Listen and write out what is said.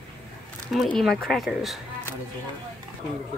I'm gonna eat my crackers.